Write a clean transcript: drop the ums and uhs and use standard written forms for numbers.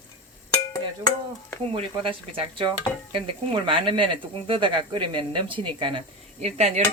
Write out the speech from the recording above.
그래가지고 국물이 보다시피 작죠. 근데 국물 많으면 뚜껑 닫아가 끓이면 넘치니까는 일단 이렇게.